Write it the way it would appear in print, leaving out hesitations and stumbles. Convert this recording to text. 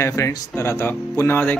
Hi friends, तर आता पुन्हा माझा एक.